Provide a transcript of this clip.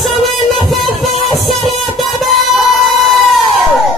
Sowena fefu, sara dödö.